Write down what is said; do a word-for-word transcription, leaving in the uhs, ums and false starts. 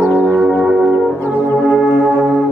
(no speech)